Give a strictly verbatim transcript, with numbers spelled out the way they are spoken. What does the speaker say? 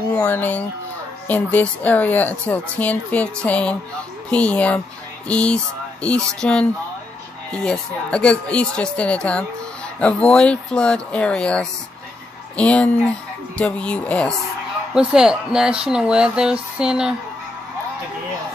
Warning in this area until ten fifteen p m East Eastern, yes, I guess Eastern Standard Time. Avoid flood areas. N W S. What's that? National Weather Center? I guess.